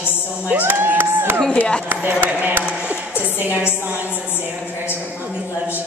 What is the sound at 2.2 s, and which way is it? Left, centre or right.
A woman's voice, right.